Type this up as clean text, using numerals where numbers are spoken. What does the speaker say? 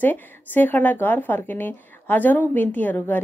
शेखरलाई घर फर्किने हजारौं बिन्तीहरू गरे।